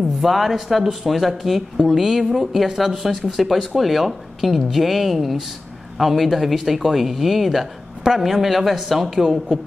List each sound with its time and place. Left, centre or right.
0.2 s a woman's voice: centre